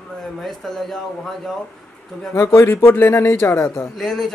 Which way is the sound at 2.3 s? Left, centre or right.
Left.